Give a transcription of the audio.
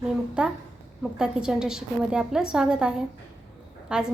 मी Mukta, Mukta kitchen रेसिपीमध्ये आपलं स्वागत आहे. आज.